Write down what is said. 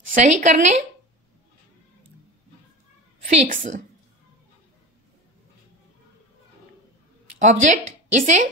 सही करने, fix. Object इसे।